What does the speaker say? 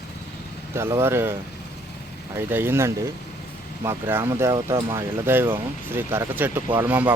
తెల్లవారు 5 అయ్యిందండి. మా గ్రామ దేవత, మా ఇళ్ళ దైవం శ్రీ కరకచెట్టు పోలమాంబ.